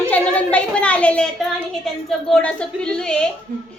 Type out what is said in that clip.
आमच्या नणंदबाई पण आलेले आहेत आणि हे त्यांचं गोड असं पिल्लू आहे.